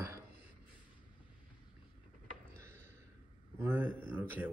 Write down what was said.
What? Okay.